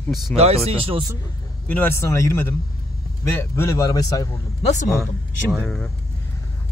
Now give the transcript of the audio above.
Daha iyisi için olsun. Üniversite sınavına girmedim. Ve böyle bir arabaya sahip oldum. Nasıl mı oldum? Şimdi. Vay be.